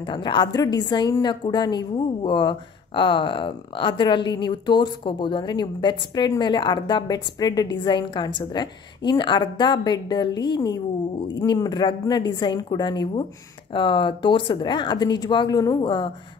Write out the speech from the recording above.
ಅಂತಂದರೆ ಅದ್ರ ಡಿಸೈನ್ನ ಕೂಡ ನೀವು ಅದರಲ್ಲಿ ನೀವು ತೋರಿಸ್ಕೋಬೋದು. ಅಂದರೆ ನೀವು ಬೆಡ್ ಸ್ಪ್ರೆಡ್ ಮೇಲೆ ಅರ್ಧ bed spread design ಕಾಣಿಸಿದ್ರೆ, ಇನ್ನು ಅರ್ಧ ಬೆಡ್ಡಲ್ಲಿ ನೀವು ನಿಮ್ಮ ರಗ್ನ ಡಿಸೈನ್ ಕೂಡ ನೀವು ತೋರಿಸಿದ್ರೆ ಅದು ನಿಜವಾಗ್ಲೂ.